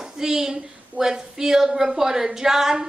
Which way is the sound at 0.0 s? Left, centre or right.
Centre.